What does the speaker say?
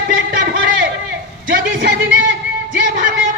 পেটটা ভরে। যদি সেদিনে যেভাবে।